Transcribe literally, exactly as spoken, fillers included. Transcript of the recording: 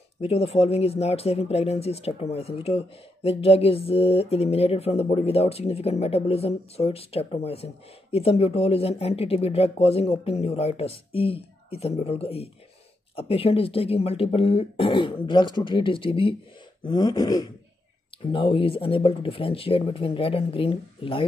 Which of the following is not safe in pregnancy? Streptomycin. Which of, which drug is uh, eliminated from the body without significant metabolism? So it's streptomycin. Ethambutol is an anti-T B drug causing optic neuritis. E. Ethambutol ka E. A patient is taking multiple drugs to treat his T B. Now he is unable to differentiate between red and green light.